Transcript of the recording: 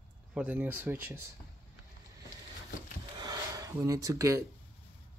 For the new switches. We need to get